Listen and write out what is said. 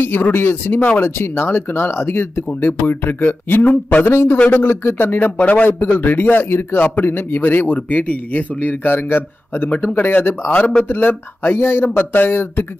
இவருடைய சினிமா வளர்ச்சி நாளுக்கு நாள் அதிகரித்து கொண்டே போயிட்டு இருக்கு. இன்னும் 15 வருடங்களுக்கு தன்னிடம் பட வாய்ப்புகள் ரெடியா இருக்கு அப்படின்னு இவரே ஒரு பேட்டியிலேயே சொல்லியிருக்காருங்க. அது மட்டும் கிடையாது, ஆரம்பத்துல 5000 10,000க்கு